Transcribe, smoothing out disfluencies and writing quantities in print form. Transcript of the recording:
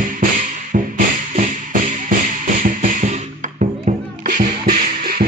(no speech)